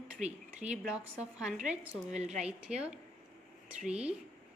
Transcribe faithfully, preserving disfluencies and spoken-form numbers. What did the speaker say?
three. Three blocks of hundred. So we will write here three.